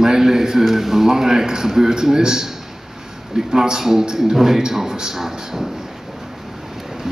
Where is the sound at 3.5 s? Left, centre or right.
Centre.